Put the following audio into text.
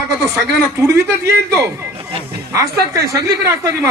का तो सगळ्यांना तुडवीतच येईल तो. असतात काही, सगळीकडे असतात ही.